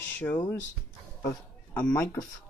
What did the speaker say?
Shows of a microphone.